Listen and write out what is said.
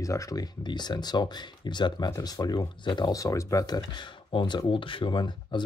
Is actually decent. So if that matters for you, that also is better on the Ultrahuman as